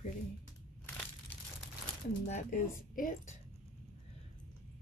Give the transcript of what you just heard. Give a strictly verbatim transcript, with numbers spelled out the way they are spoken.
Pretty. And that is it.